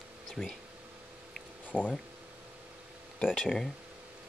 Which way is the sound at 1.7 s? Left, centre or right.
Left.